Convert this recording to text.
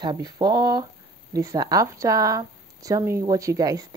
Before, this are after. Tell me what you guys think.